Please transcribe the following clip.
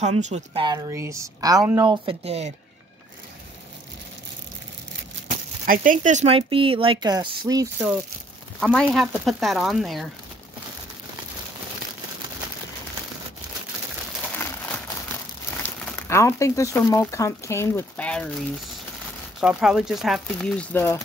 Comes with batteries. I don't know if it did. I think this might be like a sleeve, so I might have to put that on there. I don't think this remote came with batteries. So I'll probably just have to use the